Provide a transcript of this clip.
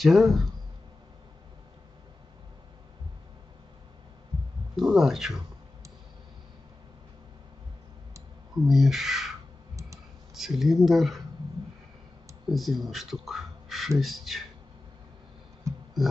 Ну да, что? Mesh цилиндр. Сделаем штук 6.